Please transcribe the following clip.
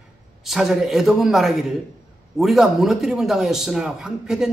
4절에 에돔은 말하기를 우리가 무너뜨림을 당하였으나 황폐된